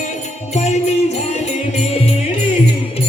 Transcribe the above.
बाई मी झाली वेडी.